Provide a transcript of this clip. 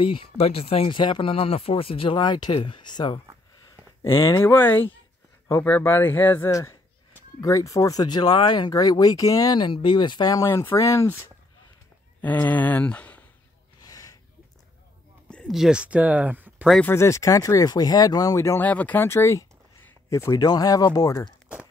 Be a bunch of things happening on the 4th of July too. So anyway, hope everybody has a great 4th of July and great weekend, and be with family and friends. And just pray for this country. If we had one, we don't have a country if we don't have a border.